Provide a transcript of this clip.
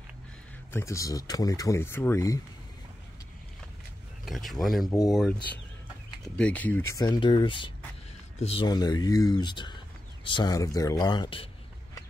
I think this is a 2023. Got your running boards, the big huge fenders. This is on their used side of their lot.